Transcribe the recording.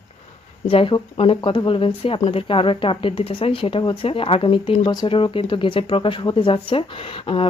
যাই হোক, অনেক কথা বলে ফেলছি, আপনাদেরকে আরও একটা আপডেট দিতে চাই। সেটা হচ্ছে আগামী 3 বছরেরও কিন্তু গেজেট প্রকাশ হতে যাচ্ছে।